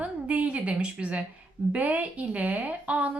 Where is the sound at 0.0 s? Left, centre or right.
Centre.